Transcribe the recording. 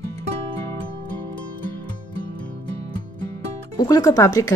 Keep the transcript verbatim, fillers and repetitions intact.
Ukoliko je paprika